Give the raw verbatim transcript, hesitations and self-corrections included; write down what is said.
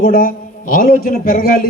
కూడా ఆలోచన పెరగాలి.